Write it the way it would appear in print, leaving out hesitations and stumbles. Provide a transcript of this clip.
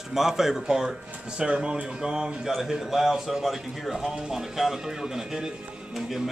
My favorite part, the ceremonial gong. You got to hit it loud so everybody can hear at home. On the count of three, we're going to hit it and then give them.